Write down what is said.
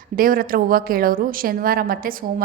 ದೇವ್ರ ಹತ್ರ ಹೂವು ಕೇಳೋರು ಶನಿವಾರ ಮತ್ತು ಸೋಮವಾರ.